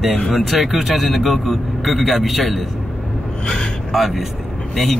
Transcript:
Then when Terry Crews turns into Goku, Goku gotta be shirtless. Obviously. Then he